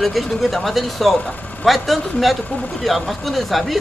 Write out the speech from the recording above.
Que eles não aguentam mais, ele solta. Vai tantos metros cúbicos de água, mas quando eles avisam,